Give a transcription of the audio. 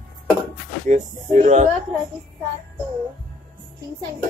Guys, Beli dua gratis satu. Ginseng.